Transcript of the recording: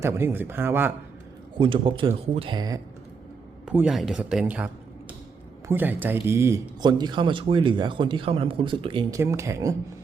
แต่วันที่1ถึง15ว่า คุณจะพบเจอคู่แท้ ผู้ใหญ่ The Strength ครับ ผู้ใหญ่ใจดี คนที่เข้ามาช่วยเหลือ คนที่เข้ามาทำให้คุณรู้สึกตัวเองเข้มแข็ง